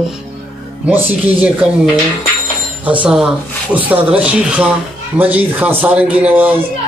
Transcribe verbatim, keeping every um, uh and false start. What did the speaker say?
मौसीकी जे कम में असां उस्ताद रशीद खां, मजीद खां सारंगी नवाज़।